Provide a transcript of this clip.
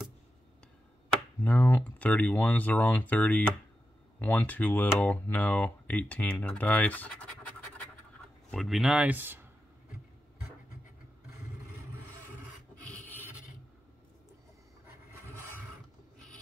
No, 31 is the wrong 30. 1 too little. No, 18, no dice. Would be nice.